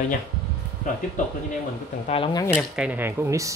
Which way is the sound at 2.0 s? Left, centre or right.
Left.